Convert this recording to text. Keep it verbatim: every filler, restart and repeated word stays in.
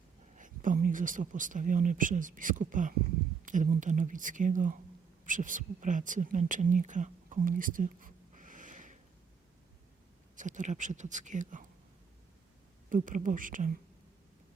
Pomnik został postawiony przez biskupa Edmunda Nowickiego przy współpracy męczennika komunistów Zatora Przytockiego. Był proboszczem.